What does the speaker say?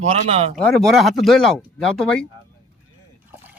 ভরা না। আরে বড় হাতে ধরে লাও, যাও তো ভাই।